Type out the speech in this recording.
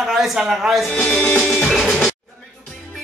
Cabeza, en la cabeza.